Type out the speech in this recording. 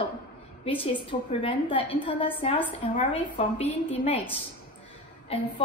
Which is to prevent the internal cells and wiring from being damaged. And